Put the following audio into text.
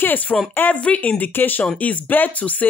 Case from every indication is bad to say.